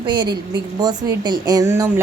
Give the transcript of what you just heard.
പേരിൽ big boss വീട്ടിൽ എന്നും.